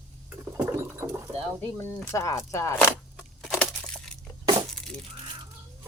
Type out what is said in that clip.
แต่เอาที่มันสะอาดสะอาด